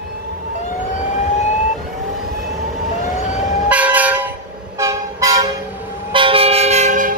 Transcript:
(no speech)